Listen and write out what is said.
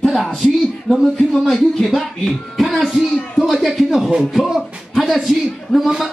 ただし飲むくまま行けばいい。悲しいとは逆の方向、裸足のまま。